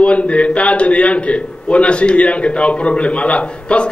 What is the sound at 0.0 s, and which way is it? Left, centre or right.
A man's voice, left.